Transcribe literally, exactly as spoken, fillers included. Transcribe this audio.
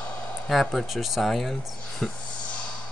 Aperture Science.